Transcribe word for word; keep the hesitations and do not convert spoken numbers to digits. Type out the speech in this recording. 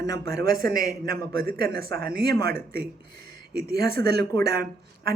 ಅನ್ನೋ ಭರವಸೆನೇ ನಮ್ಮ ಬದುಕನ್ನು ಸಹನೀಯ ಮಾಡುತ್ತೆ. ಇತಿಹಾಸದಲ್ಲೂ ಕೂಡ.